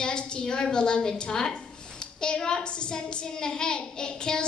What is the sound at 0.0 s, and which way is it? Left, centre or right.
A woman's voice, left.